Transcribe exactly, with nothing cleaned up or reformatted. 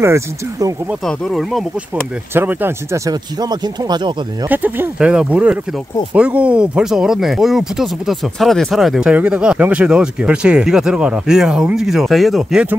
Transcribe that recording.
진짜 너무 고맙다. 너를 얼마나 먹고 싶었는데. 자, 여러분 일단 진짜 제가 기가 막힌 통 가져왔거든요. 페트병. 자, 여기다 물을 이렇게 넣고. 어이구 벌써 얼었네. 어이구 붙었어 붙었어. 살아야 돼 살아야 돼. 자, 여기다가 연가시를 넣어줄게요. 그렇지, 니가 들어가라. 이야 움직이죠. 자, 얘도 얘 두